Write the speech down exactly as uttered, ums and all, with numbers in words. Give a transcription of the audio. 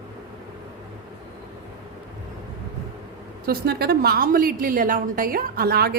చూస్తున్నారు కదా, మామూలు ఇడ్లీలు ఎలా ఉంటాయో అలాగే.